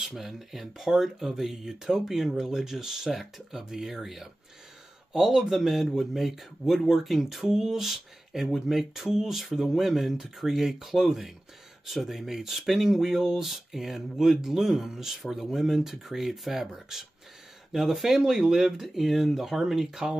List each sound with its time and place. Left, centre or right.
0.0 s speech: centre